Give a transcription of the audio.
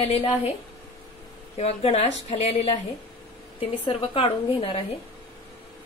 आलेला आहे किंवा गणाश खाली आलेला आहे, ते मी सर्व काढून घेणार आहे.